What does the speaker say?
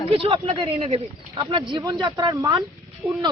কিছু আপনাদের এনে দেবে, আপনার জীবনযাত্রার মান উন্নত।